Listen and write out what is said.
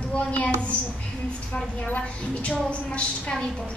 Dłonie stwardniałe i czoło z marszczkami.